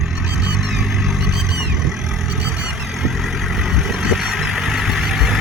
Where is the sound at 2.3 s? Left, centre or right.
Centre.